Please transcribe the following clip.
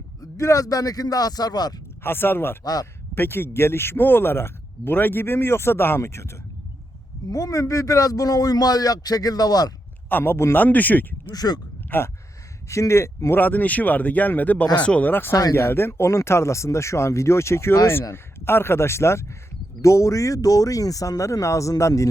Biraz benimkinde hasar var. Hasar var. Var. Peki gelişme olarak bura gibi mi yoksa daha mı kötü? Mumin biraz buna uymayak şekilde var. Ama bundan düşük. Düşük. Ha. Şimdi Murad'ın işi vardı, gelmedi. Babası olarak sen geldin. Onun tarlasında şu an video çekiyoruz. Aynen. Arkadaşlar, doğruyu doğru insanların ağzından dinleyin.